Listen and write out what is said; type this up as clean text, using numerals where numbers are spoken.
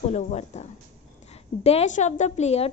Pullover था। Dash of the player.